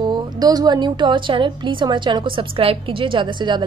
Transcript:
Those who are new to our channel, please हमारे channel को subscribe कीजिए, ज़्यादा से ज़्यादा।